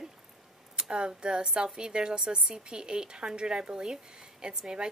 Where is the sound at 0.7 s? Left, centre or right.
Right.